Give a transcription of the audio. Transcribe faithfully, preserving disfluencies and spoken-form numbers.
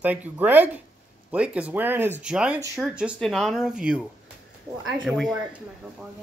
Thank you, Greg. Blake is wearing his Giants shirt just in honor of you. Well, actually, I we- wore it to my football game.